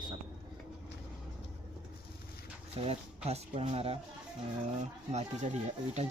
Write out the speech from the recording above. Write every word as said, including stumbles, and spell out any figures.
सगळ्यात फास्ट पळणारा अं, मातीचा ढिगा विटांच्या.